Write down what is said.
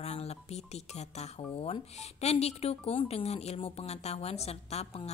Kurang lebih 3 tahun dan didukung dengan ilmu pengetahuan serta pengalaman.